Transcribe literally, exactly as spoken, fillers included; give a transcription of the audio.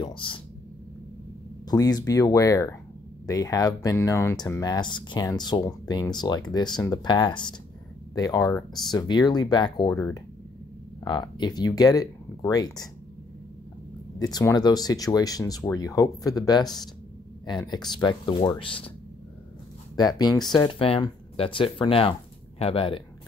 Please be aware, they have been known to mass cancel things like this in the past. They are severely backordered. Uh, if you get it, great. It's one of those situations where you hope for the best and expect the worst. That being said, fam, that's it for now. Have at it.